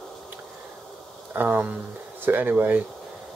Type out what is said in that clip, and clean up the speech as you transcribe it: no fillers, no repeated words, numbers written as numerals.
So anyway,